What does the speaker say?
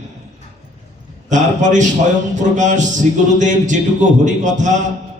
তারপরে স্বয়ং প্রকাশ শ্রীগুরুদেব যেটুকু হরিকথা।